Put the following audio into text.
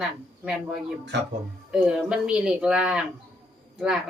นั่นแม่นบ่ยิ้ม ครับผม เออ มันมีเลขล่าง ล่าง